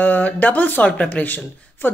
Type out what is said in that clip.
Double salt preparation. For